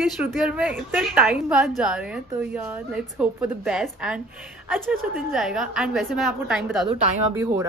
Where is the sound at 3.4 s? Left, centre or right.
Centre.